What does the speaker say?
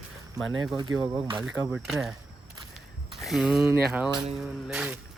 ಮನೆಗೆ ಹೋಗಿ ಹೋಗೋಗಿ ಮಲ್ಕೊಬಿಟ್ರೆ. ಹ್ಞೂ, ಯಾವನ ಇವನ್ಲೇ.